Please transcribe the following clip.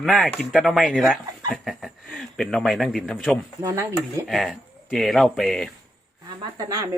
หน้ากินแต่หน่อไม้นี่แหละ เป็นหน่อไม้นั่งดินท่านผู้ชม นอนนั่งดินเด้ เจเล่าไป หามาตนาใ